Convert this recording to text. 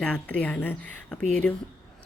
രാത്രിയാണ്. അപ്പോൾ ഈ ഒരു